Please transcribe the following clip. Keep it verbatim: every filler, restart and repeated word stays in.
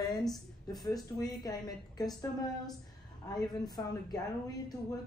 The first week I met customers. I even found a gallery to work.